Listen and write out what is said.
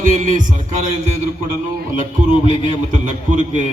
ಸರ್ಕಾರ ಇಲ್ಲದೆ ಇದ್ರು ಕೂಡ ಲಕ್ಕೂರು ಹೋಬಳಿಗೆ ಮತ್ತು ಲಕ್ಕೂರಿಗೆ.